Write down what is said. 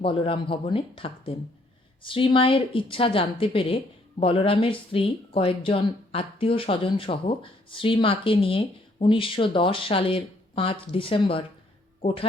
বলরাম ভবনে থাকতেন। শ্রীমায়ের ইচ্ছা জানতে পেরে বলরামের স্ত্রী কয়েকজন আত্মীয় স্বজন সহ শ্রীমাকে নিয়ে 1910 সালের 5 ডিসেম্বর কোঠা।